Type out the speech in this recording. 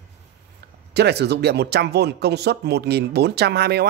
Chiếc này sử dụng điện 100V, công suất 1420W.